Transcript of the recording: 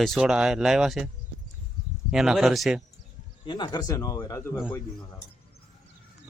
Soda લાવ્યા છે એના ખર્ચે. એના ખર્ચે ન હોય, રાજુભાઈ કોઈ દી ન લાવે.